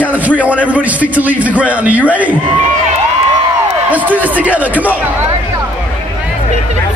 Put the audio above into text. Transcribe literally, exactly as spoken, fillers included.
Count of three, I want everybody's feet to leave the ground. Are you ready? Let's do this together. Come on.